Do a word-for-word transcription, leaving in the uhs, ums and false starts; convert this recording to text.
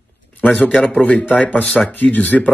Mas eu quero aproveitar e passar aqui e dizer para